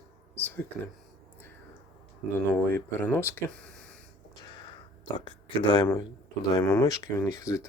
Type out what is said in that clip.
Звикнемо до нової переноски. Так, кидаємо туди йому мишки, він їх звідти.